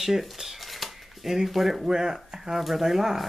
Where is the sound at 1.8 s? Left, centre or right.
Centre.